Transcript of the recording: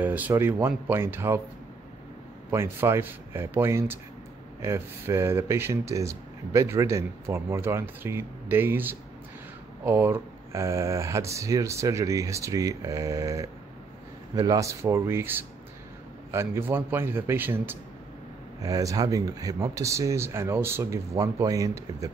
Sorry, 1.5 point if the patient is bedridden for more than 3 days or had severe surgery history in the last 4 weeks, and give 1 point if the patient is having hemoptysis, and also give 1 point if the